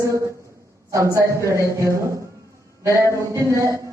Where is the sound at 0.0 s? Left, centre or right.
Right.